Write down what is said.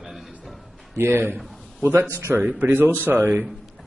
Man in his life. Yeah. Well, that's true, but he's also...